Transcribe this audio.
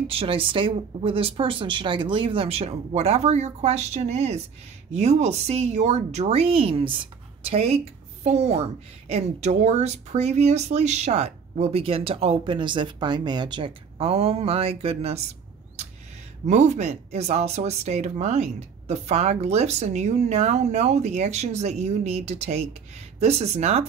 Should I stay with this person? Should I leave them? Whatever your question is, you will see your dreams take form, and doors previously shut will begin to open as if by magic. Oh my goodness. Movement is also a state of mind. The fog lifts and you now know the actions that you need to take. This is not